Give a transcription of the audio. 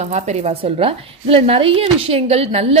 மகாபெரிவா சொல்றா. இதுல நிறைய விஷயங்கள், நல்ல